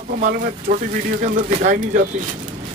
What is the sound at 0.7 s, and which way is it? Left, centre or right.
Speech, right.